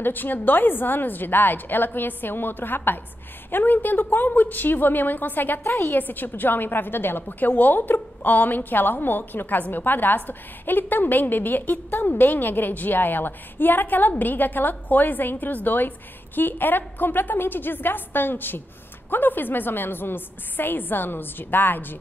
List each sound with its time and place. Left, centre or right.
0.0 s a woman's voice: left
5.6 s a woman's voice: left
5.9 s a woman's voice: left